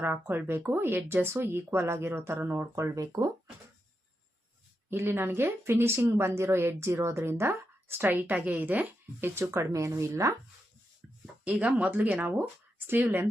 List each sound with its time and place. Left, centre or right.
0.0 s speech: right
2.9 s speech: right
4.9 s speech: right
11.4 s speech: centre